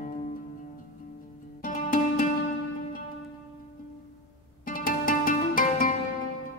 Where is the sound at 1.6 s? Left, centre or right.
Left.